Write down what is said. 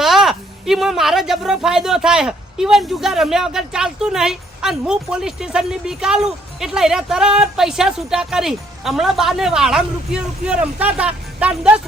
હા, એમાં મારે જબરો ફાયદો થાય. ઈવન જુગાર રમ્યા વગર ચાલતું નહીં અને હું પોલીસ સ્ટેશનની બીક આલું એટલે એરા તરત પૈસા છૂટા કરી. હમણાં બાને વાળામાં રૂપિયો રૂપિયો રમતા હતા તાન 10.